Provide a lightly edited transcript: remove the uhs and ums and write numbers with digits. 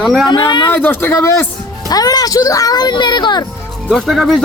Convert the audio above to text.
নাই, 10 টাকা বেশ। আরে বেটা, শুধু আলামিন মেরে কর। 10 টাকা পিস।